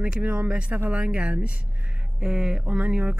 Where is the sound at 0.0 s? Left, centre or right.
Right.